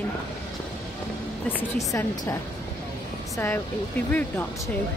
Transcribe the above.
The city centre, so it would be rude not to.